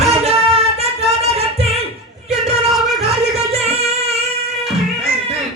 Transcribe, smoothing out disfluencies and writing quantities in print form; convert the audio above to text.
கானகத்தில் இன்று நாம காயுகையே.